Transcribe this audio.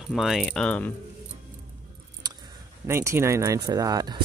My $19.99 for that.